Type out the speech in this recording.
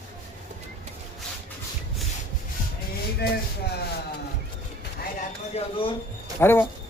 आणि इकडे आहेत आतमध्ये अजून. अरे वा.